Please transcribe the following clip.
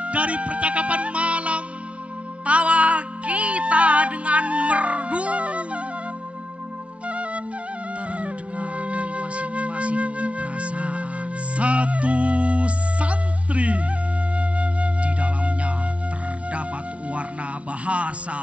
Dari percakapan malam. Tawa kita dengan merdu terdengar dari masing-masing perasaan. Satu santri. Di dalamnya terdapat warna bahasa.